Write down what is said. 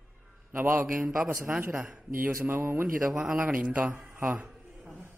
老爸，我跟爸爸吃饭去了，你有什么问题的话，按那个铃铛，好。